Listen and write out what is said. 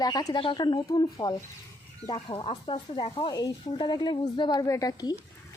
দেখাচ্ছি, দেখো একটা নতুন ফল, দেখো আস্তে আস্তে দেখো, এই ফুলটা দেখলে বুঝতে পারবে এটা কি।